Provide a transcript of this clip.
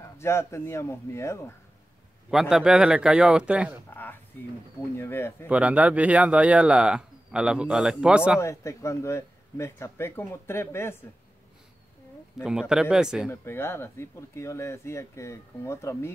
Ya teníamos miedo. ¿Cuántas veces le cayó a usted? Ah, sí, un puño de veces. Por andar vigiando ahí a la esposa. No, cuando me escapé como 3 veces. Como 3 veces. Que me pegara, sí, porque yo le decía que con otro amigo.